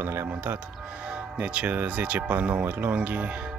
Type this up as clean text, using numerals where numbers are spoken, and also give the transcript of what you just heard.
Nu le-am montat. Deci 10 panouri Longi.